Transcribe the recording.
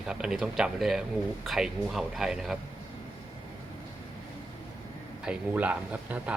ครับ อันนี้ต้องจำไว้เลยงูไข่งูเห่าไทยนะครับ ไข่งูหลามครับหน้าตา